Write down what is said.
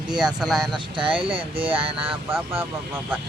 అసలు ఆయన స్టైల్ ఏంది, ఆయన బాబా.